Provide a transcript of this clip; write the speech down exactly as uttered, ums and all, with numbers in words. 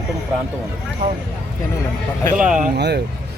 ప్రాంతం ఉంది. అసలు.